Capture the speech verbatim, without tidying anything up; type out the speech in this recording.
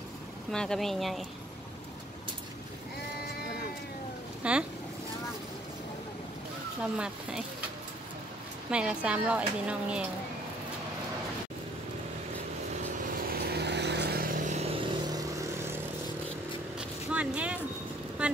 มากับแม่ใหญ่ ฮะ เรามัดให้ ไม่ละสามร้อยพี่น้องแงง ห่อนแห้ง